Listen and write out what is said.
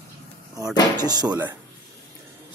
8 25 16।